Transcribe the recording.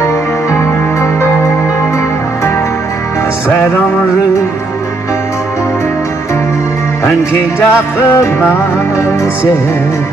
I sat on the roof and kicked off the moss, yeah.